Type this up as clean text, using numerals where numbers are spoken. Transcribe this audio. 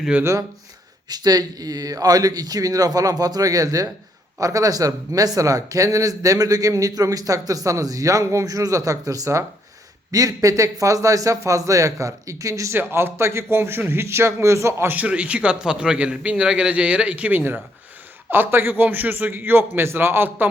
Biliyordu. İşte aylık 2000 lira falan fatura geldi. Arkadaşlar, mesela kendiniz demir döküm Nitromix taktırsanız, yan komşunuz da taktırsa bir petek fazlaysa fazla yakar. İkincisi, alttaki komşun hiç yakmıyorsa aşırı iki kat fatura gelir. 1000 lira geleceği yere 2000 lira. Alttaki komşusu yok mesela, alttan.